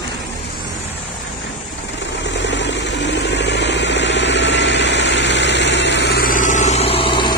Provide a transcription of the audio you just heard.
(no speech)